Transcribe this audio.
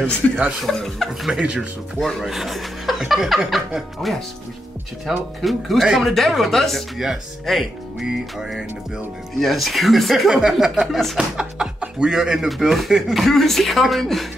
Y'all showing major support right now. Oh yes, we should tell Ku's coming to Denver with us. Yes. Hey, we are in the building. Yes, Ku's coming. We are in the building. Ku's coming.